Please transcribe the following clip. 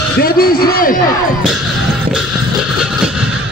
Ready, set.